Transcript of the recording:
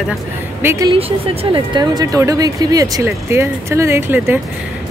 था। बेकलिशियस अच्छा लगता है मुझे, टोडो बेकरी भी अच्छी लगती है। चलो देख लेते हैं।